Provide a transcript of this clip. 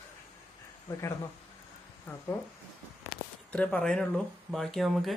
അവിടെ കിടന്നോ. അപ്പോൾ ഇത്രേ പറയാനുള്ളൂ. ബാക്കി നമുക്ക്.